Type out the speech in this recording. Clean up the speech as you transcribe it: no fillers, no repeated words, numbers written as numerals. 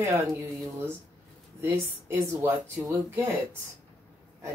Crayon you use, this is what you will get. And